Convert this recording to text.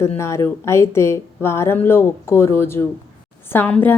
అయితే వారంలో ఒక్కో రోజు సాంబ్రాణి.